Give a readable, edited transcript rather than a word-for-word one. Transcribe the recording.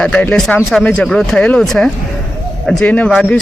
હતા, એટલે સામ સામે ઝઘડો થયેલો છે. જેને વાગ્યું.